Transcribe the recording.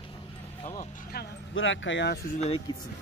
Tamam. Tamam. Bırak kayağı süzülerek gitsin.